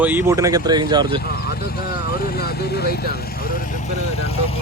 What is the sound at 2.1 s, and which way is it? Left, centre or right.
Vehicle, left.